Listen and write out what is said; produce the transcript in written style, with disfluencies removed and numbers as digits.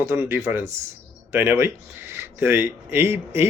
মতন ডিফারেন্স, তাই না ভাই? তো এই এই।